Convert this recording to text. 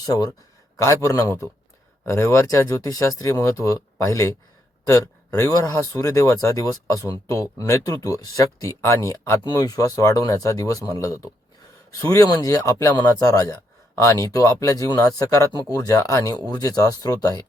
आयुष्यावर काय परिणाम होतो? रविवारच्या ज्योतिषशास्त्रीय महत्त्व पाहिले तर रविवार हा सूर्यदेवाचा दिवस असून तो नेतृत्व, शक्ती आणि आत्मविश्वास वाढवण्याचा दिवस मानला जातो. सूर्य म्हणजे आपल्या मनाचा राजा आणि तो आपल्या जीवनात सकारात्मक ऊर्जा आणि ऊर्जेचा स्रोत आहे.